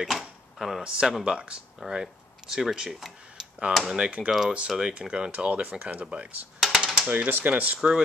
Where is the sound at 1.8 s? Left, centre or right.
Centre.